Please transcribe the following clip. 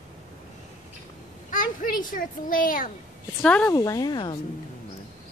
I'm pretty sure it's lamb. It's not a lamb.